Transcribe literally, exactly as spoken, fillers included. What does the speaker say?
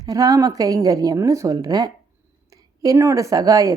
ராம கைங்கரியம்னு சொல்கிறேன். என்னோட சகாய.